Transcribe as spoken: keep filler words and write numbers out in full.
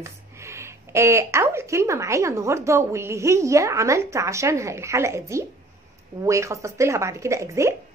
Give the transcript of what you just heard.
أول كلمة معايا النهارده واللي هي عملت عشانها الحلقة دي وخصصت لها بعد كده أجزاء.